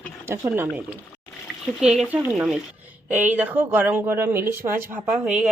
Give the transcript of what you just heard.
এখন নামিয়ে দেবো। শুকিয়ে গেছে, এখন নামিয়ে। এই দেখো গরম গরম ইলিশ মাছ ভাপা হয়ে গেছে।